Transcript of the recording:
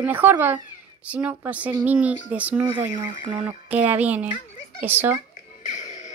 Mejor va, si no va a ser mini desnuda y no queda bien, ¿eh? Eso.